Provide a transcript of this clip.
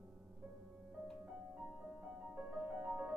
(no speech)